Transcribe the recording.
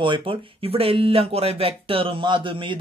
പോയപ്പോൾ ഇവിടെ എല്ലാം കുറെ വെക്ടറും അതും.